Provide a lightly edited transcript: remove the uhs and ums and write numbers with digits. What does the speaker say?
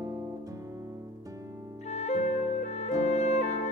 (no speech)